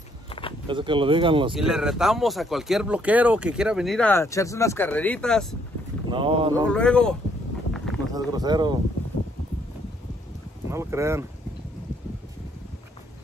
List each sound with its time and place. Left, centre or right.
0.3 s a sound: centre
0.7 s speech: centre
1.5 s speech: centre
6.0 s speech: centre
6.7 s speech: centre
7.7 s a sound: centre
8.1 s speech: centre
10.7 s speech: centre